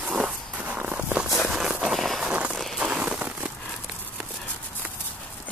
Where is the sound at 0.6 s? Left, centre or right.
Right.